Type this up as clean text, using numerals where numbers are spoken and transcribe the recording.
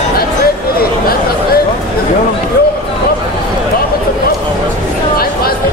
Bleib drin, Willi, bleib da drin.